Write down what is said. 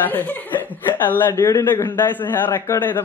അല്ല, ഡ്യൂഡിന്റെ ഗുണ്ടായിസം ഞാൻ റെക്കോർഡ് ചെയ്ത.